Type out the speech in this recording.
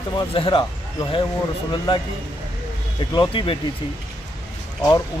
फ़ातिमा ज़हरा जो है वो रसूलुल्लाह की इकलौती बेटी थी और।